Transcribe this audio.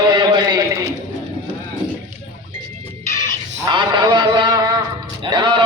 1. ఆ తర్వాత.